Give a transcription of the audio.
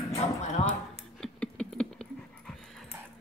That went on.